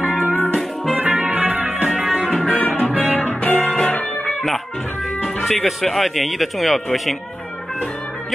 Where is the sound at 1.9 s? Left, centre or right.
Centre.